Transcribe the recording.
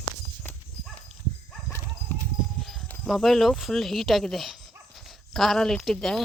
Mobile full heat ಆಗಿದೆ, ಕಾರಲ್ಲಿ ಇಟ್ಟಿದ್ದೆ.